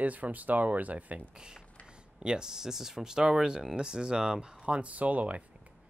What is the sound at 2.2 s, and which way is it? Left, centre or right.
Speech, centre.